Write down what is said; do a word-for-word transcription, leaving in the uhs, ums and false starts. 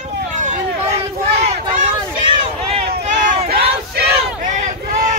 Anybody need water? Don't shoot! Don't shoot!